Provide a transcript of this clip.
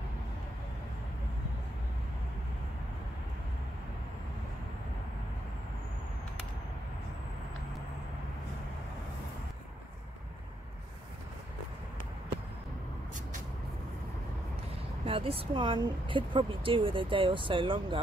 Now this one could probably do with a day or so longer,